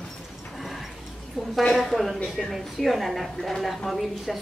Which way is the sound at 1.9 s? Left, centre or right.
Centre.